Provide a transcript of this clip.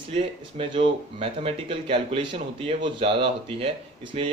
इसलिए इसमें जो मैथमेटिकल कैलकुलेशन होती है वो ज़्यादा होती है, इसलिए।